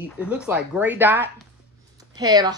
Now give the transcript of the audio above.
It looks like Gray Dot had a